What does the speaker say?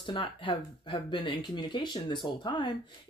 To not have been in communication this whole time.